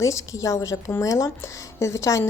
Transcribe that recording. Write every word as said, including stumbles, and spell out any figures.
Лички я вже помила. Звичайно,